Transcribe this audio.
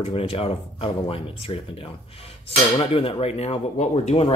Of an inch out of alignment, straight up and down. So we're not doing that right now, but what we're doing right